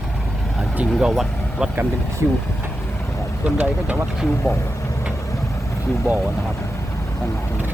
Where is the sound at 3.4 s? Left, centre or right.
Centre.